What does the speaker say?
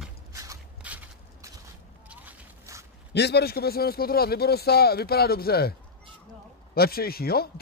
Nic, Maruško, byl jsem jenom zkontrolovat Liborosa, vypadá dobře. Lepšejší, jo?